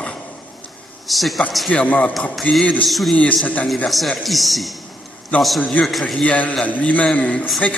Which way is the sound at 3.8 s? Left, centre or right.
Centre.